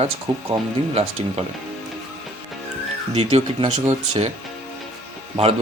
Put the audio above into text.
গাছ খুব কম দিন লাস্টিং করে। দ্বিতীয় কীটনাশক হচ্ছে ভারত।